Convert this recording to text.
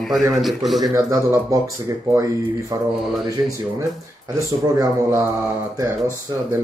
Praticamente è quello che mi ha dato la box che poi vi farò la recensione. Adesso proviamo la Teros del